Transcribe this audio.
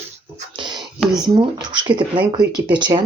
І візьму трошки тепленької кип'яченої.